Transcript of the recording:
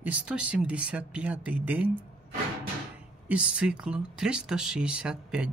І 175-й день із циклу 365.